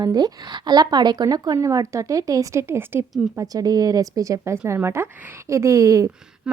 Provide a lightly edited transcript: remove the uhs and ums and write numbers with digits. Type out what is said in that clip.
ఉంది. అలా పడేయకుండా కొన్ని వాటితోటి టేస్టీ టేస్టీ పచ్చడి రెసిపీ చెప్పేస్తున్నాను అనమాట. ఇది.